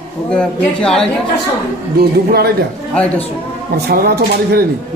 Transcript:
ওকে পেয়েছি 2:30। দুপুর 2:30? 2:30টার সময়। মানে সারা রাতও বাড়ি ফেরেনি?